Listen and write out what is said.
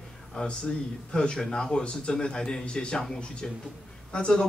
施以特权啊，或者是针对台电一些项目去监督。那这都。